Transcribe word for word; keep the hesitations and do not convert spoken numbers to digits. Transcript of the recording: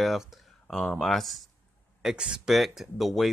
Um, I expect the way